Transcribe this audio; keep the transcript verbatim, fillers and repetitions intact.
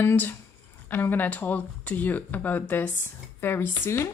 And I'm gonna talk to you about this very soon.